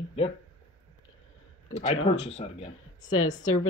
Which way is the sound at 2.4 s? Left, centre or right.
Centre.